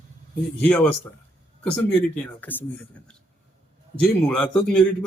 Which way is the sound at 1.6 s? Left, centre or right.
Centre.